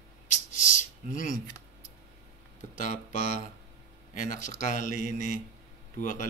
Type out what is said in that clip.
Betapa enak sekali ini. Dua kali.